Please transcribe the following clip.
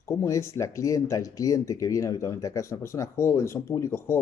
¿Cómo es la clienta, el cliente que viene habitualmente acá? ¿Es una persona joven? ¿Son públicos jóvenes?